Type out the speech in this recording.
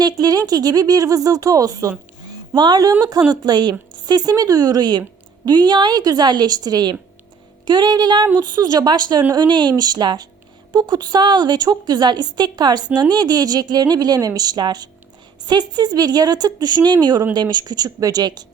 Böceklerinki gibi bir vızıltı olsun. Varlığımı kanıtlayayım, sesimi duyurayım, dünyayı güzelleştireyim. Görevliler mutsuzca başlarını öne eğmişler. Bu kutsal ve çok güzel istek karşısında ne diyeceklerini bilememişler. Sessiz bir yaratık düşünemiyorum demiş küçük böcek.